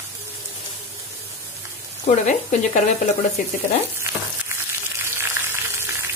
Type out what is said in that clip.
கூடவே கொஞ்சம் கருவேப்பிலை கூட சேர்த்துக்கிறேன்.